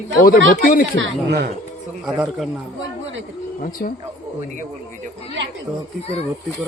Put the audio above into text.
ও, ওদের ভর্তিও নিচ্ছে না? না, আধার কার্ড না। আচ্ছা। তো কি করে ভর্তি করা?